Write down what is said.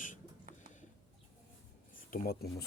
В томатному.